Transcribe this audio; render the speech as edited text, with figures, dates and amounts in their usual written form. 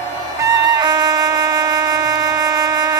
(no speech)